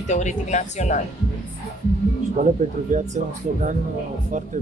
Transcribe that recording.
Teoretic național. Școală pentru viață, un slogan foarte